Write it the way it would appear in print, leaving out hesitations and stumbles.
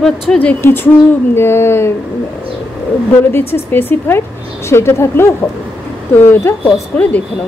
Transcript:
পাচ্ছ যে কিছু বলে দিচ্ছে স্পেসিফাইড, সেটা থাকলেও হবে। তো এটা পজ করে দেখে নাও।